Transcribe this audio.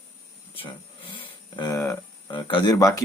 আচ্ছা, কাজের বাকি।